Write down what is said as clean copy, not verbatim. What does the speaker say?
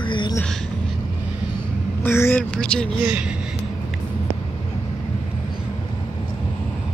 We're in Virginia.